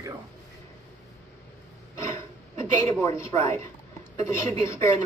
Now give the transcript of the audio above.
Go. The data board is fried, but there should be a spare in the